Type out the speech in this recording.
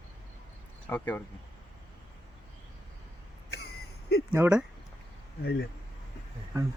Okay. എവിടെ? ആയില്ലേ?